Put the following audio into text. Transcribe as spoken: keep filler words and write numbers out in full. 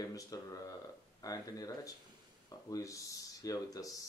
Mister Uh, Antony Raj, who is here with us.